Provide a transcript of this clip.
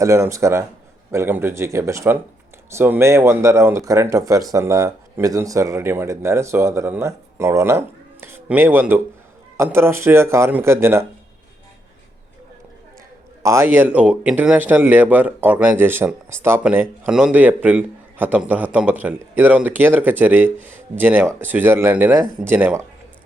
Hello, ನಮಸ್ಕಾರ. Welcome to GK Best One. So May 1ರ ಒಂದು current ಅಫೇರ್ಸನ್ನು Mithun sir ready ಮಾಡಿದ್ದಾರೆ. So ಅದನ್ನು ನೋಡೋಣ. ಮೇ 1 ಅಂತಾರಾಷ್ಟ್ರೀಯ ಕಾರ್ಮಿಕ ದಿನ. ILO, International Labour Organisation ಸ್ಥಾಪನೆ 11 ಏಪ್ರಿಲ್ 1919ರಲ್ಲಿ. ಇದರ ಒಂದು ಕೇಂದ್ರ ಕಚೇರಿ ಜಿನೇವಾ, ಸ್ವಿಟ್ಜರ್ಲ್ಯಾಂಡಿನ ಜಿನೇವಾ.